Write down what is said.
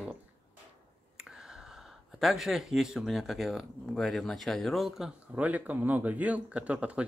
А также есть у меня, как я говорил в начале ролика, много виол, которые подходят.